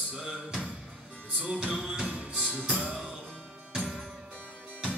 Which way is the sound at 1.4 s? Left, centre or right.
Right.